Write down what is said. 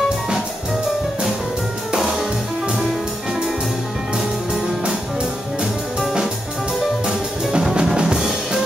(no speech)